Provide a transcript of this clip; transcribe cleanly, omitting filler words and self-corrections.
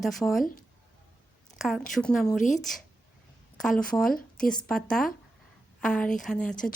ফল, শুকনা মরিচ, কালো ফল, তেজপাতা, আর এখানে আছে।